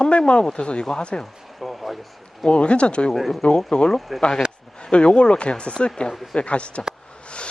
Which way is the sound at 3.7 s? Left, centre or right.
Left.